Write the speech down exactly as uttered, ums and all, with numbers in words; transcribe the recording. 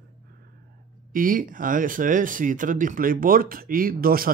Y a ver qué se ve, sí, tres DisplayPort y dos.